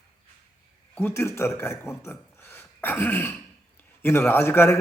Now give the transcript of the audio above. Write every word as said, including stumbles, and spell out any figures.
ಕೂತಿರ್ತಾರೆ ಕಾಯ್ಕೊಂತ. ಇನ್ನು ರಾಜಕಾರಣಿಗಳು.